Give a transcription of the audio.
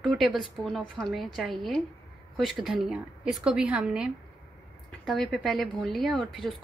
2 tablespoon of हमें चाहिए खुश्क धनिया। इसको भी हमने तवे पे पहले भून लिया और फिर उसको।